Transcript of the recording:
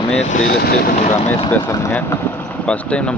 Ramesh real estate, உங்கள் ரமேஷ் பேசுகிறேங்க. First time நம்ம.